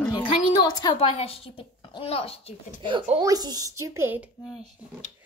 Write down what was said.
Can you not tell by her stupid, not stupid face? Oh, she's stupid. No, she's